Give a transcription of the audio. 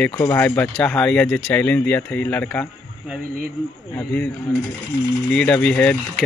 देखो भाई बच्चा हार गया जो चैलेंज दिया था ये लड़का। अभी लीड अभी है।